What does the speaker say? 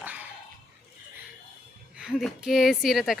ಅದಕ್ಕೆ ಸೀರೆ.